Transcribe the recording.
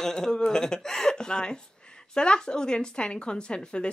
Nice. So that's all the entertaining content for this.